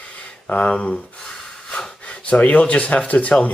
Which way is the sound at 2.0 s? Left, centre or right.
Left.